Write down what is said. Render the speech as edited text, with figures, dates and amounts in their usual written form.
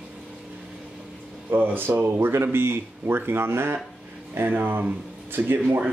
So we're gonna be working on that, and to get more